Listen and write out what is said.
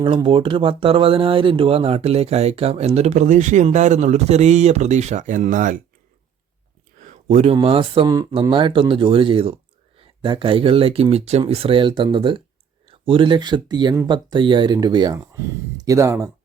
പോയിട്ടൊരു 10-60,000 രൂപ നാട്ടിലേക്ക് അയക്കാം എന്നൊരു പ്രതീക്ഷയുണ്ടായിരുന്നുള്ളൂ, ഒരു ചെറിയ പ്രതീക്ഷ. എന്നാൽ ഒരു മാസം നന്നായിട്ടൊന്ന് ജോലി ചെയ്തു. ഇതാ കൈകളിലേക്ക് മിച്ചം ഇസ്രായേൽ തന്നത് 1,85,000 രൂപയാണ്. ഇതാണ്.